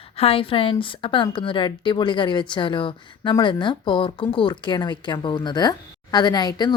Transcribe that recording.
Hi friends, അപ്പോൾ നമുക്കിന്നൊരു അടിപൊളി കറി വെച്ചാലോ. നമ്മളിന്ന് പോർക്കും കൂർക്കയാണ് വെക്കാൻ പോകുന്നത്. അതിനായിട്ട്